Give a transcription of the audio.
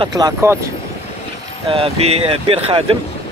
La Côte ببير خادم.